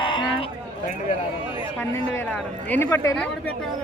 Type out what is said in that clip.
12,600. ఎన్ని పొట్టేళ్ళు?